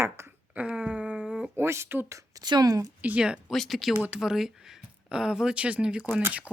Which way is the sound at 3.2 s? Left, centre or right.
Centre.